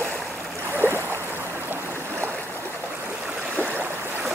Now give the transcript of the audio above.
(no speech)